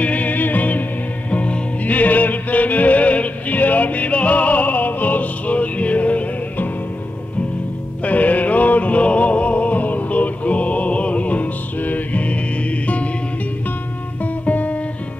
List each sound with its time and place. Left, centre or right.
0.0 s music: left
8.0 s music: left
14.2 s music: left